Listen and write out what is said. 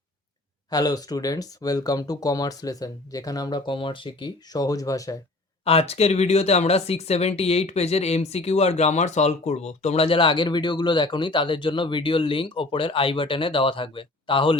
Hello students, welcome to commerce lesson, যেখানে আমরা commerce শিখি সহজ ভাষায়। আজকের ভিডিওতে আমরা 678 পেজের এমসিকিউ আর গ্রামার সলভ করব। তোমরা যারা আগের ভিডিওগুলো দেখোনি, তাদের জন্য ভিডিওর লিঙ্ক ওপরের আই বাটনে দেওয়া থাকবে। তাহলে।